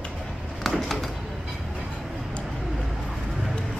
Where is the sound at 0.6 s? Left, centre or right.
Centre.